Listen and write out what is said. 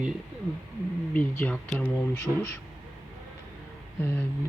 Bir bilgi aktarımı olmuş olur.